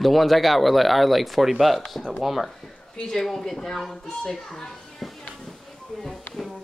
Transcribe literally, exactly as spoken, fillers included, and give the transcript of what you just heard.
The ones I got were like are like forty bucks at Walmart. P J won't get down with the sickness. He won't, he won't.